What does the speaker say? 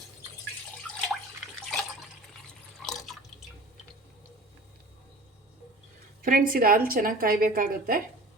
Friends, ಇದು ಹಾಲು ಚೆನ್ನಾಗಿ ಕಾಯಬೇಕಾಗುತ್ತೆ.